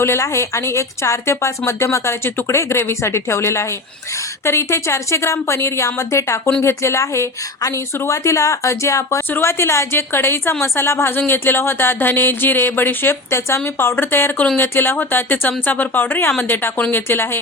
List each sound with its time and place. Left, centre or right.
0.0 s a woman's voice: left